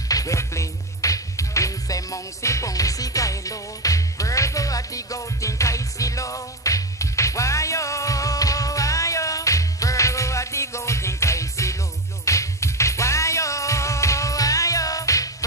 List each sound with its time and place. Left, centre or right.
0.1 s music: left